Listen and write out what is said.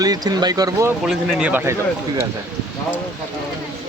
Polythene by করবো, পলিথিনে নিয়ে পাঠাই দেবো। ঠিক আছে।